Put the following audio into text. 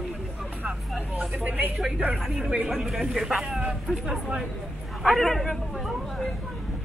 If they make sure you don't, I need to wait when they're going to go back. Because like, I don't remember where they were.